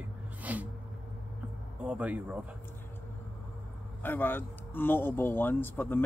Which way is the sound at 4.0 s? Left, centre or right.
Centre.